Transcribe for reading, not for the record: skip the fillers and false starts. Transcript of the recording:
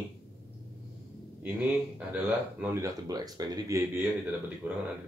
Ini adalah non deductible expense. Jadi biaya-biaya yang tidak dapat dikurangkan ada.